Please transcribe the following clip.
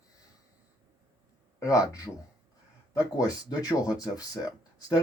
Раджу. Так ось, до чого це все?